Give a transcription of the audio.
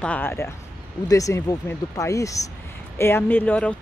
Para o desenvolvimento do país é a melhor.